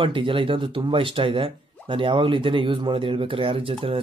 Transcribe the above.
ಇದೆಯಲ್ಲ, ಇದಂತೂ ತುಂಬ ಇಷ್ಟ ಇದೆ. ನಾನು ಯಾವಾಗಲೂ ಇದನ್ನೇ ಯೂಸ್ ಮಾಡೋದು ಹೇಳ್ಬೇಕಾದ್ರೆ ಯಾರ ಜೊತೆ.